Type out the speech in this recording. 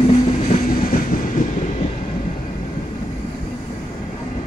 (no speech)